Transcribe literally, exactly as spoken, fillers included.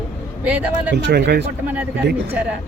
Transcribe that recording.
పేదవాళ్ళని మాత్రమే కొట్టమని అధికారం ఇచ్చారా?